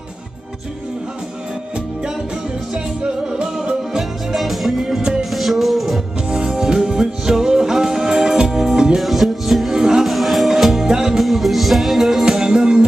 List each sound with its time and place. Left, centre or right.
2.7 s music: right
4.4 s music: centre
5.3 s music: centre
6.3 s music: centre
9.0 s music: centre
9.8 s music: centre
10.0 s music: centre
12.3 s music: centre